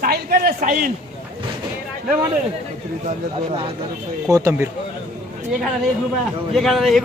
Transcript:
साहिल का रे साहिल लय मोठे. कोथंबीर. 1001 रुपया, 1001.